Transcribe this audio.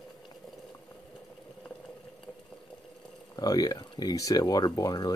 Oh yeah, you can see that water boiling really